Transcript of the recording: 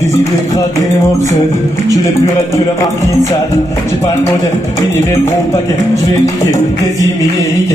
Des idées craquées m'obsèdent. Je l'ai plus raide que la marquise Sade. J'ai pas le modèle, mini mais le gros paquet. Je vais niquer des mini.